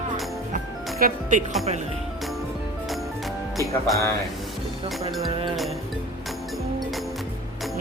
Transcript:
ก็ติดเข้าไปเลย ติดเข้าไป ติดเข้าไปเลย